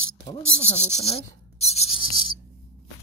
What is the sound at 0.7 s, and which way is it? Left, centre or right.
Cricket, left.